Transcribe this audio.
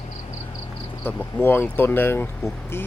ต้นบักม่วงอีกต้นหนึ่งปลูก